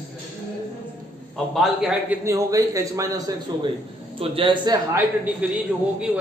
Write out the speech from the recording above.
अब बाल की हाइट कितनी हो गई, h minus x हो गई। तो जैसे हाइट डिक्रीज होगी।